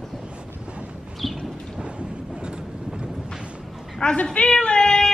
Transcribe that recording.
How's it feeling?